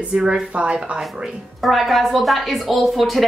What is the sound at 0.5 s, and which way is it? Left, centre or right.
Speech, right.